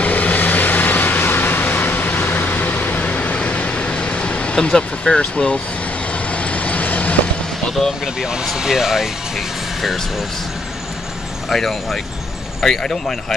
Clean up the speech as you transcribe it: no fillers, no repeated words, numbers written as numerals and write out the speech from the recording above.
Thumbs up for Ferris wheels. Although I'm going to be honest with you, I hate Ferris wheels. I don't like, I don't mind high.